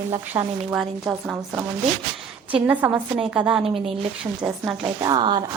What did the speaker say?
నిర్లక్ష్యాన్ని నివారించాల్సిన అవసరం ఉంది. చిన్న సమస్యనే కదా అని మీరు నిర్లక్ష్యం చేసినట్లయితే.